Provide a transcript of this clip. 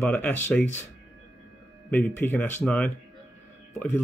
About an S8, maybe peaking S9. But if you